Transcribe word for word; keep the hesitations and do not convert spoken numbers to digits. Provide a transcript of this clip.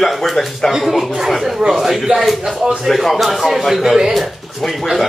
Like wave dash down for one You can be Tyson, bro. Are you guys? That's what I was saying. They can't. they can't No, seriously, like, do it, innit? When you wave dash.